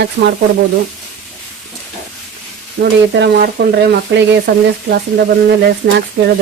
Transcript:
Snacks ಮಾಡಿಕೊಡ್ಬೋದು. ನೋಡಿ, ಈ ಥರ ಮಾಡಿಕೊಂಡ್ರೆ ಮಕ್ಕಳಿಗೆ ಸಂಜೆ ಕ್ಲಾಸಿಂದ ಬಂದಮೇಲೆ ಸ್ನ್ಯಾಕ್ಸ್ ಕೇಳಿದ್ರೆ.